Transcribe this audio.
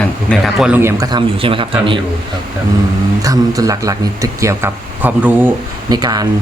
นะครับเพราะลุงเอี่ยมก็ทำอยู่ใช่ไหมครับตอนนี้ ทำอยู่ครับ ทำจนหลักๆนี่จะเกี่ยวกับความรู้ในการ